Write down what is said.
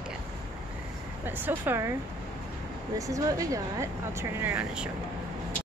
But so far, this is what we got. I'll turn it around and show you.